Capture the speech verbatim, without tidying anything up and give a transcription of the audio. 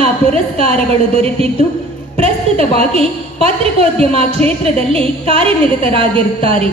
ಪುರಸ್ಕಾರಗಳು ದೊರೆತಿದ್ದು, ಪ್ರಸ್ತುತವಾಗಿ ಪತ್ರಿಕೋದ್ಯಮ ಕ್ಷೇತ್ರದಲ್ಲಿ ಕಾರ್ಯನಿರತರಾಗಿರುತ್ತಾರೆ.